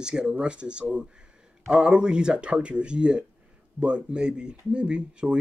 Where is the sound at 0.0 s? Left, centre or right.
Centre.